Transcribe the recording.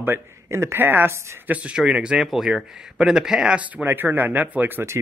But in the past, just to show you an example here, but in the past, when I turned on Netflix on the